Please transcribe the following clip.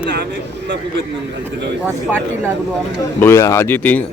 पाठी लागलो आम्ही. बघूया आजी ती.